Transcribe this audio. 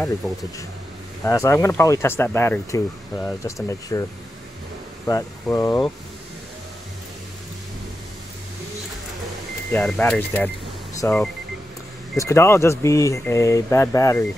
Battery voltage. So I'm going to probably test that battery too, just to make sure. But, well, yeah, the battery's dead. So this could all just be a bad battery.